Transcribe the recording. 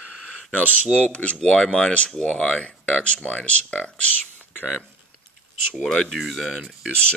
Now slope is y minus y, x minus x. Okay, so what I do then is